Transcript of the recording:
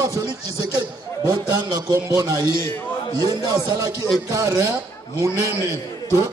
Félix Tshisekedi, botanga kombo na ye, ye nde asalaki écart monene.